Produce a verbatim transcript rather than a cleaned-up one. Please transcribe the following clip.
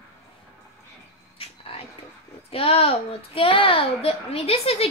Alright, let's go. Let's go. I mean, this is a